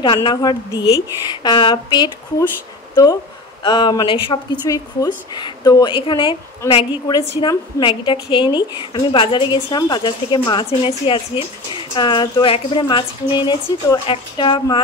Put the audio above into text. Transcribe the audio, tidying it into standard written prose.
রান্নাঘর দিয়েই পেট খুশ তো মানে সব কিছুই খুশ। তো এখানে ম্যাগি করেছিলাম, ম্যাগিটা খেয়ে নিই। আমি বাজারে গেছিলাম, বাজার থেকে মাছ এনেছি আজকে। তো একেবারে মাছ কিনে এনেছি। তো একটা মাছ।